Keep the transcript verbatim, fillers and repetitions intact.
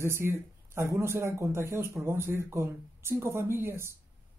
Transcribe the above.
Es decir, algunos eran contagiados, pero vamos a ir con cinco familias.